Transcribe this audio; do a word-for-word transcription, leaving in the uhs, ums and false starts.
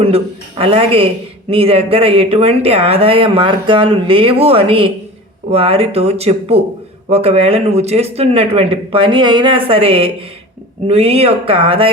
ఉండు. అలాగే నీ దగ్గర ఎటువంటి ఆదాయ మార్గాలు లేవు అని వారితో చెప్పు. ఒకవేళ నువ్వు చేస్తున్నటువంటి పని అయినా సరే నీ యొక్క ఆదాయ.